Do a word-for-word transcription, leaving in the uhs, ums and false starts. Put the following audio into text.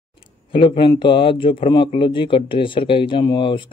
Hello friend, तो आज जो फार्माकोलॉजी का ट्रेसर का एग्जाम हुआ उसका।